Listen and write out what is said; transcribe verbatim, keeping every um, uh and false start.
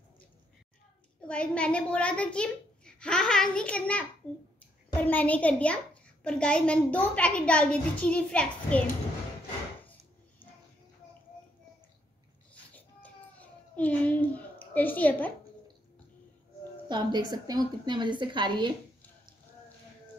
तो गाइस मैंने बोला था कि हाँ हाँ नहीं करना, पर मैंने कर दिया। पर गाइस मैंने दो पैकेट डाल दिए थे चिली फ्लेक्स के। टेस्टी है पर। तो आप देख सकते हो कितने मजे से खा रही है।